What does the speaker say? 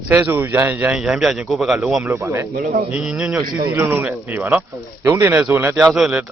ဆဲဆိုရိုင်းရိုင်းရိုင်းပြခြင်းကိုယ့်ဘက်ကလုံးဝမလုပ်ပါနဲ့။ညီညီညွတ်ညွတ်စည်းစည်းလုံးလုံးနဲ့နေပါနော်။ရုံးတင်တယ်ဆိုရင်လည်းတရားစွဲရင်လည်း။